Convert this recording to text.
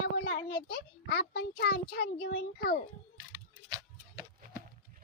बोलावून येते, आपण छान छान जेवण खाऊ.